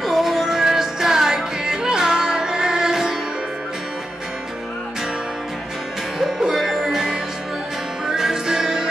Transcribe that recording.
Forest I can hide it. Where is my first?